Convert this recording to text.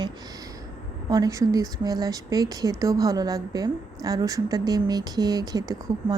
অনেক সুন্দর স্মেল আসবে, খেতেও ভালো লাগবে। আর রসুনটা দিয়ে মেখে খেতে খুব মজা।